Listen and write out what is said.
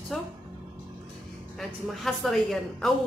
شفتوا هانتوما حصريا.